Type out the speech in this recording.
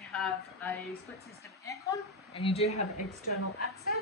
You have a split system aircon and you do have external access.